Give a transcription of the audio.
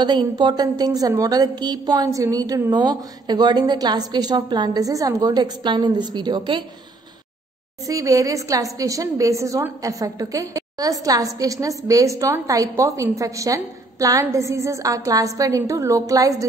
Are the important things and what are the key points you need to know regarding the classification of plant disease, I am going to explain in this video. Okay. See various classification basis on effect. Okay. First classification is based on type of infection. Plant diseases are classified into localized